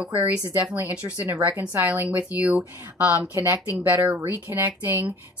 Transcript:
Aquarius is definitely interested in reconciling with you, connecting better, reconnecting.